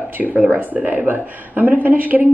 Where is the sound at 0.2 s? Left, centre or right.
Right.